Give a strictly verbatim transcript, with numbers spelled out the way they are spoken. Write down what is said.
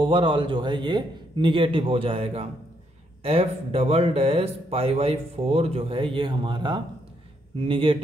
Overall जो है ये निगेटिव हो जाएगा। F double dash pi by four जो है ये हमारा निगेटिव।